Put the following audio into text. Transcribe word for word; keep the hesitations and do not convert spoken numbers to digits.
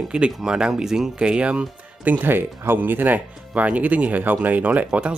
Cái địch mà đang bị dính cái um, tinh thể hồng như thế này, và những cái tinh thể hồng này nó lại có tác.